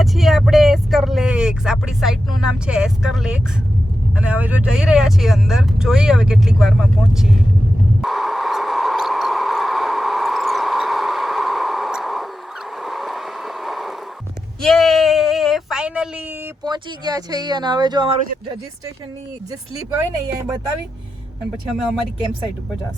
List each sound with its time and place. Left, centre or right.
0.0 s vehicle: centre
4.1 s speech: centre
8.0 s a sound: centre
12.8 s vehicle: centre
14.6 s a sound: centre
16.6 s speech: centre